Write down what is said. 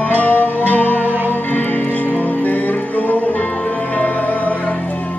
Amo, Cristo ternura.